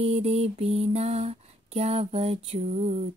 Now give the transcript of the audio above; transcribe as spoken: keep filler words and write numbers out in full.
तेरे बिना क्या वजूद।